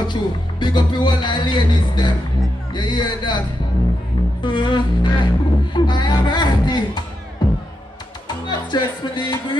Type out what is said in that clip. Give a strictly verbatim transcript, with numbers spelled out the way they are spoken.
True. Big up your whole ladies them. You hear that? Uh, I am ready. Stress me deep.